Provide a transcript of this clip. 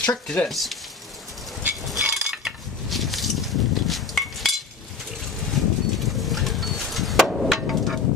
Trick to this.